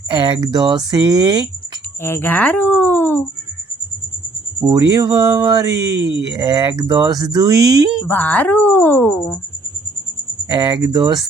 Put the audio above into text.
1 10 1 11। ওরে বাবা রে, 1 10 2 12। 1 10।